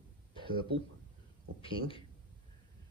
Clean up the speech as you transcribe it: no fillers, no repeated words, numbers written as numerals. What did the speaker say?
Purple or pink.